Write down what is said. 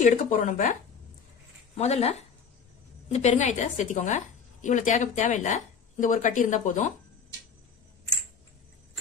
எடுக்க போறோம் நம்ம. முதல்ல இந்த பெருங்காயத்தை சேர்த்திக்கோங்க. இவ்வளவு தேவையில்லை, இந்த ஒரு கட்டி இருந்தா போதும்.